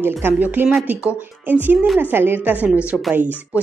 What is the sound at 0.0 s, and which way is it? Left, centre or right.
A woman's voice, right.